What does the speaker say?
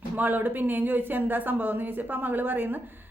മോളോട് പിന്നെയും ചോദിച്ചു എന്താ സംഭവം എന്ന് ചോദിച്ചപ്പോൾ ആ മകള് പറയുന്നു,